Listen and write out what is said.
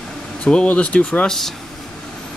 So what will this do for us?